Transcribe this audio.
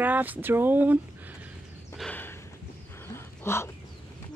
Drone. Wow.